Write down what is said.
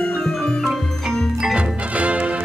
(no speech)